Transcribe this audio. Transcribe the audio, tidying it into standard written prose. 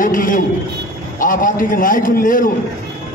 ఓట్లు లేవు, ఆ పార్టీకి నాయకులు లేరు.